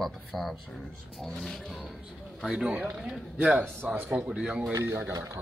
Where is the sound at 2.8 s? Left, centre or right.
Centre.